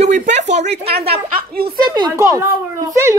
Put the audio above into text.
You will pay for it, and you see me in court. You see.